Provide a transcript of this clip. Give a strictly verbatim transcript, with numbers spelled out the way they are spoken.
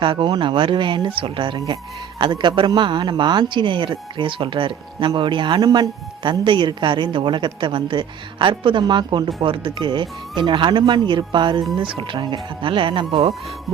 நான் வருவேன்னு சொல்கிறாருங்க. அதுக்கப்புறமா நம்ம ஆஞ்சநேயருக்கு சொல்கிறாரு, நம்மளுடைய ஹனுமன் தந்தை இருக்கார், இந்த உலகத்தை வந்து அற்புதமாக கொண்டு போகிறதுக்கு என்னோட ஹனுமன் இருப்பாருன்னு சொல்கிறாங்க. அதனால் நம்ம.